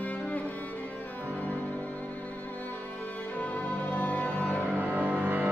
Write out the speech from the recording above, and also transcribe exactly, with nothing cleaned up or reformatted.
(no speech)